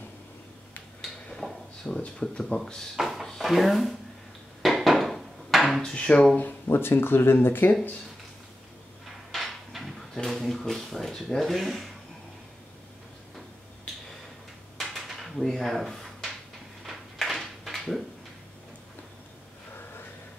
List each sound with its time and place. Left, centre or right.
1.3 s a sound: centre
2.0 s speech: centre
2.5 s speech: centre
3.0 s drawer open or close: centre
3.3 s speech: centre
4.6 s a sound: centre
5.9 s speech: centre
6.3 s speech: left
9.3 s speech: centre
14.8 s dishes: centre
16.8 s a sound: centre